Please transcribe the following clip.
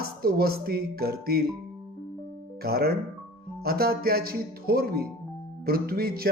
वस्ती करतील, कारण आता त्याची थोरवी पृथ्वीच्या.